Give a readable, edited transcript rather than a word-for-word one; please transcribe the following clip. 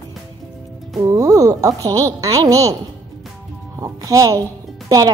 Ooh, okay, I'm in. Okay, better.